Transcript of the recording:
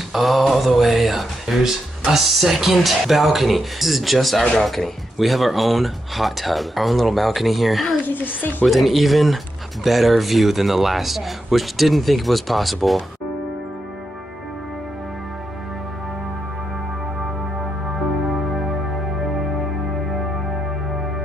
All the way up. There's a second balcony. This is just our balcony. We have our own hot tub, our own little balcony here. Oh, you just stay here. With an even better view than the last, which didn't think was possible.